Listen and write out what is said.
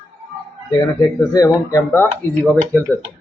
যেখানে ঠেকতেছে এবং ক্যামটা ইজিভাবে খেলতেছে।